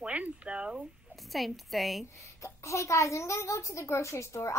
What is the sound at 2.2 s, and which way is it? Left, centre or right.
A woman's voice, left.